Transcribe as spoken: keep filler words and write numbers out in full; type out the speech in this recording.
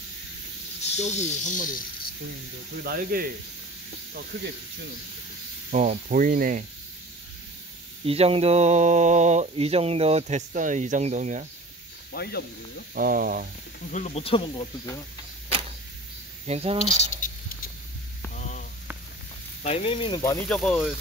저기 한 마리 보이는데 저기 날개가 크게 비추는. 어, 보이네. 이 정도, 이 정도 됐어. 이 정도면. 많이 잡은 거예요? 어. 별로 못 잡은 것 같은데요? 괜찮아. 아, 말매미는 많이 잡아.